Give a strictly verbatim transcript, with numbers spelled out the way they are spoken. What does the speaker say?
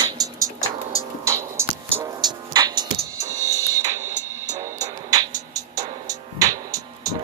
(no speech)